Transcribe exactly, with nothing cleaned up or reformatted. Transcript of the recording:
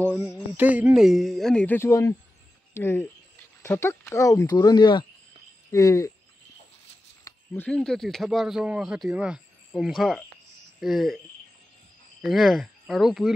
Te in nei ani te chuan ih tha tak a awm tur ania ih mihring te ti thlabar zawnga khatianga awm kha ih enge a ropui.